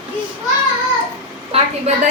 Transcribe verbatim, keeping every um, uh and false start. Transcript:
બાકી બધા.